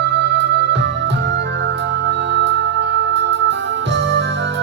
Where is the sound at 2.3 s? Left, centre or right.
Right.